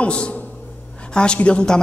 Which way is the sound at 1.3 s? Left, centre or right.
Left.